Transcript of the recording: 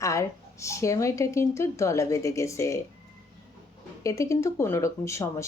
আর সেমাইটা কিন্তু দলা বেঁধে গেছে, এতে কিন্তু কোনো রকম সমস্যা।